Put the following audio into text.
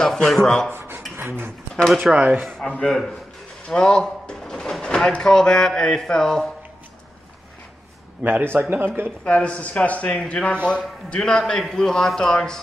That flavor out. Have a try. I'm good. Well, I'd call that a fail. Maddie's like, no, I'm good. That is disgusting. Do not make blue hot dogs.